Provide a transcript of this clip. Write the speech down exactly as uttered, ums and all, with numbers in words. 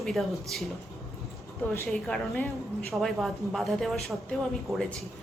অসুবিধা হচ্ছিল, তো সেই কারণে সবাই বাধা দেওয়ার সত্ত্বেও আমি করেছি।